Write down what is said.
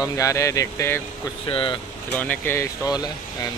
हम जा रहे हैं, देखते हैं कुछ खिलौने के स्टॉल है। एंड।